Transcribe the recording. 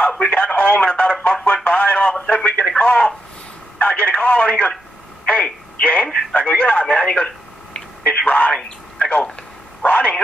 We got home, and about a month went by, and all of a sudden we get a call. I get a call, and he goes, "Hey, James?" I go, "Yeah, man." He goes, "It's Ronnie." I go, "Ronnie?